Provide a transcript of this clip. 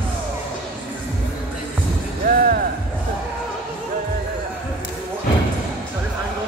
Yeah.